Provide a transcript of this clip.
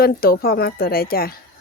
ส่วนตัวพ่อมักตัวใดจ้ะ